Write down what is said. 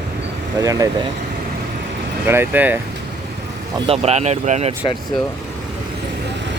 Present అయితే. ఇక్కడైతే అంతా branded branded shirts.